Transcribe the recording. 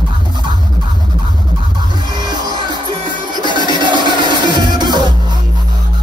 (no speech)